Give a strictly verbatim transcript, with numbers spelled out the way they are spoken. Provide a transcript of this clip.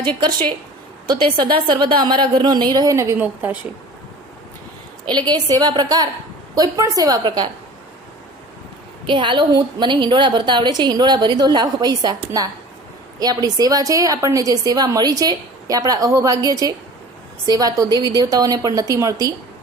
જે કરશે તો તે સદા સર્વદા અમારા ઘરનો નહીં રહે ને વિમુખ થશે. એટલે કે સેવા પ્રકાર, કોઈ પણ સેવા પ્રકાર કે હાલો, હું મને હિંડોળા ભરતા આવડે છે, હિંડોળા ભરી દો, લાવો પૈસા, ના, એ આપણી સેવા છે. આપણને જે સેવા મળી છે એ આપણા અહોભાગ્ય છે. સેવા તો દેવી દેવતાઓને પણ નથી મળતી.